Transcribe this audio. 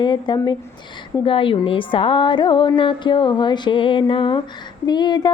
તમે ગાયુને સારો નાખ્યો હશે, ના દીધા.